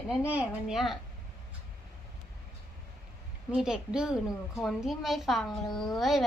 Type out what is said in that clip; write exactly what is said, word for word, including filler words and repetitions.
แน่ๆวันเนี้ย มีเด็กดื้อหนึ่งคนที่ไม่ฟังเลย